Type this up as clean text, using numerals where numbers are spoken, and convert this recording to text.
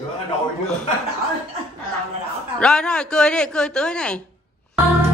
Rồi thôi, cười đi, cười tươi này.